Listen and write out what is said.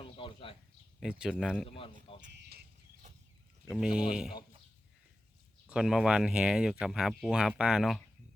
ในจุดนั้น ก็มี คนมาหว่านแหอยู่กับหาปูหาปลาเนาะ